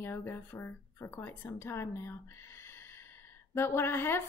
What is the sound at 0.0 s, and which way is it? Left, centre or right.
Speech, left.